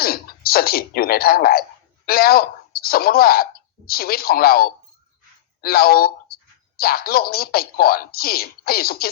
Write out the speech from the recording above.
งสถิตอยู่ในท่านทั้งหลาย แล้วสมมุติว่าชีวิตของเรา เราจากโลกนี้ไปก่อนที่พระเยซูคริสต์